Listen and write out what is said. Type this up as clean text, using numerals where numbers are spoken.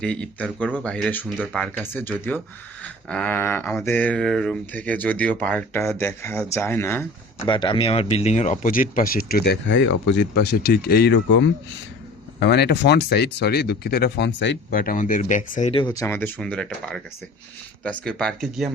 ইফতার করব। বাইরে সুন্দর পার্ক আছে, যদিও আমাদের রুম থেকে যদিও পার্কটা দেখা যায় না, বাট আমি আমার বিল্ডিংয়ের অপোজিট পাশে একটু দেখাই। অপোজিট পাশে ঠিক এইরকম, মানে এটা front side, sorry দুঃখিত, এটা front side, but আমাদের ব্যাক সাইডে হচ্ছে আমাদের সুন্দর একটা পার্ক আছে। তো আজকে পার্কে গিয়ে।